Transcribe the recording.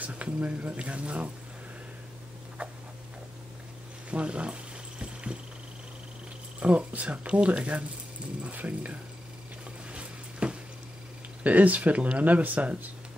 I can move it again now. Like that. Oh, see, I pulled it again with my finger. It is fiddly, I never said.